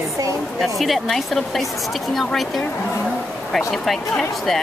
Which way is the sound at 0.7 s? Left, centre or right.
Centre.